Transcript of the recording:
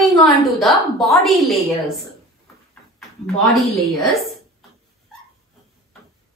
Moving on to the body layers. Body layers.